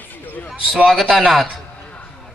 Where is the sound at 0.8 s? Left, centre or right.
Centre.